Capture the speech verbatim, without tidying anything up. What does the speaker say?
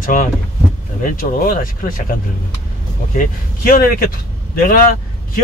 정확하게. 자, 왼쪽으로 다시 클러치 약간 들고. 오케이. 기어는 이렇게 도- 내가 기어.